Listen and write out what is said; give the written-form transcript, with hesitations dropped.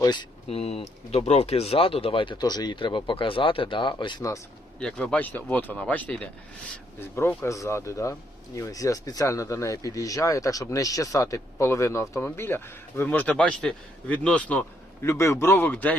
Ось до бровки ззаду, давайте теж її треба показати. Да? Ось у нас, як ви бачите, от вона, бачите, йде. Ось бровка ззаду, да? І ось я спеціально до неї під'їжджаю, так, щоб не щесати половину автомобіля. Ви можете бачити відносно любих бровок, де.